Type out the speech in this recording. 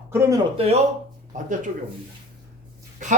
그러면 어때요? 반대쪽에 옵니다.